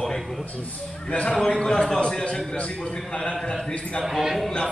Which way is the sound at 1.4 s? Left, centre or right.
Centre.